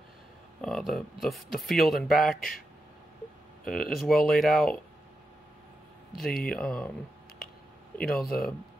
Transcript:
The field and back is well laid out. The